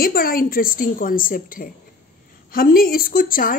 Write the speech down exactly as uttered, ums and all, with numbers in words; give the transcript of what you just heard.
ये बड़ा interesting concept है। हमने इसको चार।